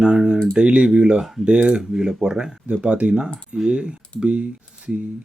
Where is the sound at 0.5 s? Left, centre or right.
Right.